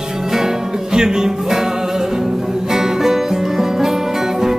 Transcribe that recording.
Que me invade.